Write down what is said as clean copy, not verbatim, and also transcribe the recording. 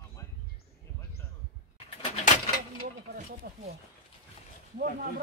Много хорошо пошло. Можно.